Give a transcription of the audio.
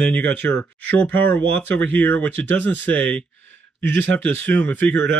Then you got your shore power watts over here, which it doesn't say. You just have to assume and figure it